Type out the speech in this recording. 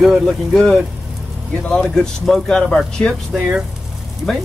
Good, looking good. Getting a lot of good smoke out of our chips there. You may